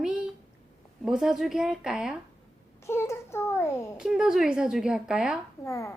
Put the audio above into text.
뭐 사주기 할까요? 킨더조이. 킨더조이 사주기 할까요? 네.